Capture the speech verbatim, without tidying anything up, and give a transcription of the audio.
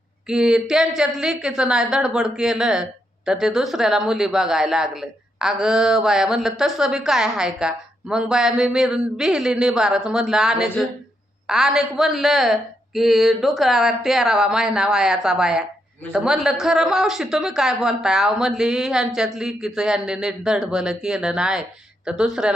की त्यांच्यात लेकीचं नाही धडबड केलं तर ते दुसऱ्याला मुली बघायला लागलं. अगं बाया म्हणलं तसं बी काय आहे का? मग बाया मी मी बिहली निबारच म्हणलं. अनेक अनेक म्हणलं की डुकराला तेरावा महिना वायाचा बाया. तर म्हणलं खरं मावशी तुम्ही काय बोलताय? अहो म्हणली ह्यांच्यात लेकीचं ह्यांनी नीट धडबल केलं नाही तर दुसऱ्याला.